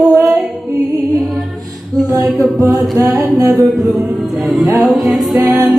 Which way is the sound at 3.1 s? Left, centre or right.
Right.